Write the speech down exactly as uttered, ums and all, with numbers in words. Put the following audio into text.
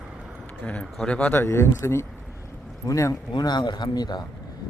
예, 고래바다 여행선이 운행, 운항을 합니다.